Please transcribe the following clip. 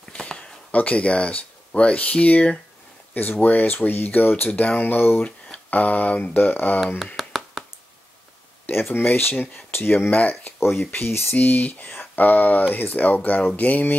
Okay guys, right here is where you go to download the information to your Mac or your PC. Here's Elgato Gaming.